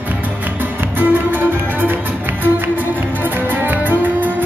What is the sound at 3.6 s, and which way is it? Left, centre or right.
Music, right.